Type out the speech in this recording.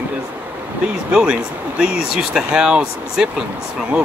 Is these buildings, these used to house Zeppelins from World